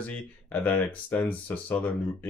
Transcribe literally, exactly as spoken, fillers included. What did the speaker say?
And then extends to southern New